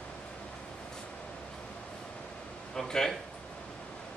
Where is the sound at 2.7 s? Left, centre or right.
Centre.